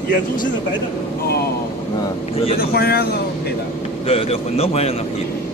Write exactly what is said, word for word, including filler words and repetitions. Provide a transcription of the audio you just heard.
眼珠现在白的。哦，嗯，也是还原是黑的。对对，能还原的黑的。